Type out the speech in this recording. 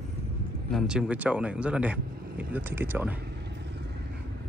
Nằm trên một cái chậu này cũng rất là đẹp. Mình rất thích cái chậu này.